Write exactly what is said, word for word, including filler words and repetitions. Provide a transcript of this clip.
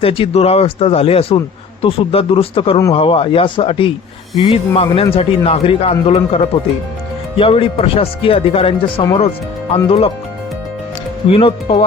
रस्त्याची दुरावस्था झाली असून तो सुद्धा दुरुस्त करून व्हावा यासाठी विविध मागण्यांसाठी नागरिक आंदोलन करत होते. यावेळी प्रशासकीय अधिकाऱ्यांच्या समोरच आंदोलक विनोद पवार.